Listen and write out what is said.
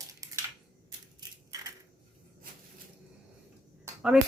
আমি।